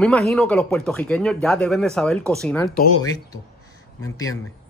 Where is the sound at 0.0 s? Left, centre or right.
Centre.